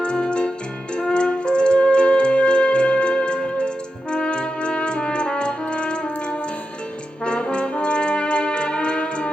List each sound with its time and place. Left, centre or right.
0.0 s music: left
4.1 s brass instrument: left